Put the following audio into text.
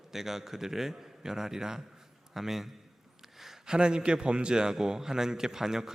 내가 그들을 멸하리라. 아멘. 하나님께 범죄하고 하나님께 반역하고.